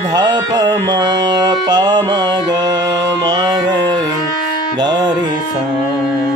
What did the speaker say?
ध प म प म ग म ग रे ग रे सा।